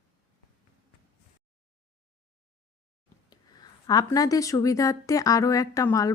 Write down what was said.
আপনাদের সুবিধার্থে আরও একটা মাল।